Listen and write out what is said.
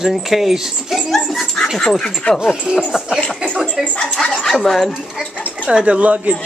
Encased. Here we go. Come on. The luggage.